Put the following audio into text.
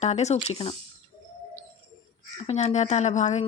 സൂക്ഷിക്കണം. അപ്പോൾ ഞാൻ ആ തലഭാഗം.